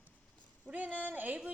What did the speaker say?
우리는 AV.